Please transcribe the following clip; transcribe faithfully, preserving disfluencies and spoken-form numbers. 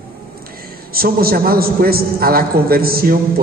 Somos llamados, pues, a la conversión.